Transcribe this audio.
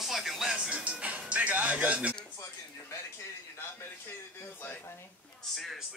Fucking lesson. Nigga, I got the fucking, you're medicated, you're not medicated, dude. Like, That's so funny. Seriously.